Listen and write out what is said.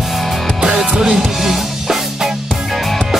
D'être libre.